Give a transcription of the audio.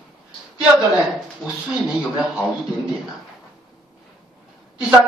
第二个呢，我睡眠有没有好一点点啊？第三。